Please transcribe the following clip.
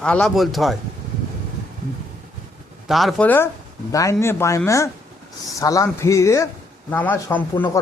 আলা বলতে হয়। তারপরে ডাইনে বামে সালাম ফিরে নামাজ সম্পূর্ণ করা।